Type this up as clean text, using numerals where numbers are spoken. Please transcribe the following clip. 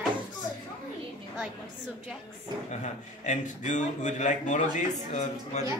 Like subjects. And would you like more of this? Or what do you